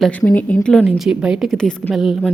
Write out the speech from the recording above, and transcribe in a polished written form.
లక్ష్మిని ఇంట్లో నుంచి బయటికి తీసుకువెళ్ళమని.